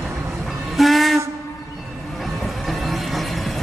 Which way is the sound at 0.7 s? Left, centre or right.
Centre.